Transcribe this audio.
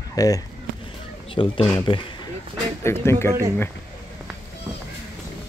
है। चलते हैं यहाँ पे, देखते हैं क्या टीम है।